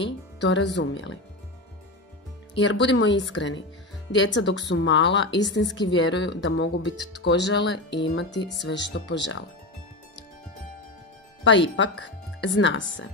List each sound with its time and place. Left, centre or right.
0.0 s speech: left
2.6 s speech: left
12.0 s speech: left